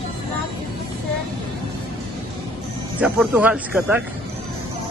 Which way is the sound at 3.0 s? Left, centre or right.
Centre.